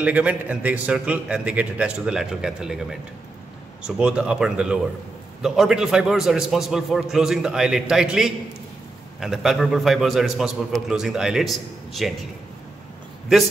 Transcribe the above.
Ligament, and they circle and they get attached to the lateral canthal ligament. So both the upper and the lower. The orbital fibers are responsible for closing the eyelid tightly, and the palpebral fibers are responsible for closing the eyelids gently. This